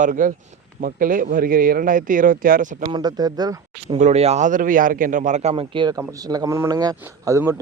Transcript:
மக்களே, வருகிற 2026 சட்டமன்ற தேர்தல் உங்களுடைய ஆதரவு யாருக்கு என்று மறக்காமல் கீழே கமெண்ட் செக்ஷனில் கமெண்ட் பண்ணுங்கள். அது மட்டும்.